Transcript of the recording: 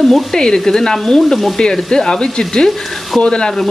முட்டை இருக்குது. நான் 3 முட்டை எடுத்து அவிச்சிட்டு கோதெல்லாம்.